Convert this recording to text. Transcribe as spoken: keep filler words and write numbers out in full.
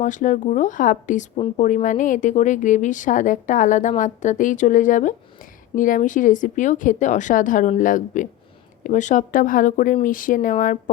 মশলার গুঁড়ো half teaspoon পরিমাণে। এতে করে গ্রেভির স্বাদ একটা আলাদা মাত্রাতেই চলে যাবে, নিরামিষি রেসিপিও খেতে অসাধারণ লাগবে। এবার সবটা ভালো করে মিশিয়ে নেওয়ার পর।